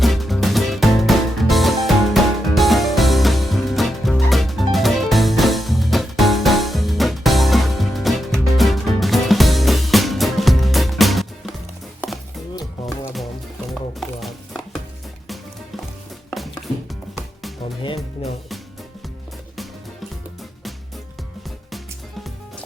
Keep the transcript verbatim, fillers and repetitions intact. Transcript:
อืมหอมครับหอมหอมข้าวคั่วครับ หอมแห้งพี่น้อง